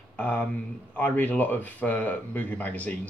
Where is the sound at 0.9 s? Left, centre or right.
Left.